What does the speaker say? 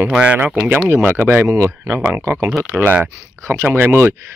Hoa nó cũng giống như MKP mọi người, nó vẫn có công thức là 060 20.